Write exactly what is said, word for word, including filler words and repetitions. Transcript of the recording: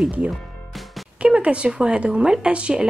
فيديو. كما كتشوفوا هادو هما الأشياء.